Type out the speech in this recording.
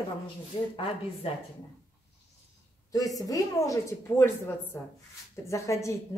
Вам нужно сделать обязательно. То есть вы можете пользоваться, заходить.